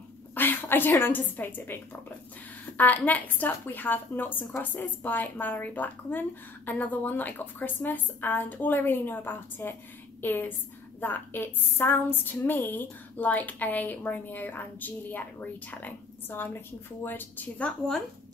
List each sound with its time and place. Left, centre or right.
0.3 s a woman's voice: left
17.6 s speech: centre